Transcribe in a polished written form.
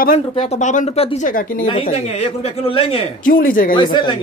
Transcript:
52 रुपया, तो 52 रुपया दीजिएगा कि नहीं? नहीं देंगे, 1 रुपया किलो लेंगे। क्यों लीजिएगा? ये लेंगे।